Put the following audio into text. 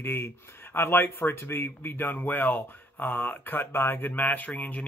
I'd like for it to be done well, cut by a good mastering engineer.